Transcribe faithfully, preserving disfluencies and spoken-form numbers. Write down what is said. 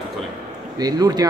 Tutto lì. L'ultima.